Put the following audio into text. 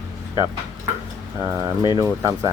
กับ เมนูตามสั่ง